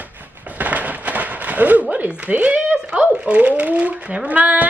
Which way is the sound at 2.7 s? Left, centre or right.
Centre.